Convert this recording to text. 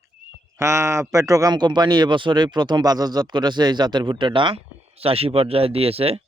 হ্যাঁ, পেট্রোকাম কোম্পানি এবছরেই প্রথম বাজারজাত করেছে এই জাতের ভুট্টাটা, চাষি পর্যায়ে দিয়েছে।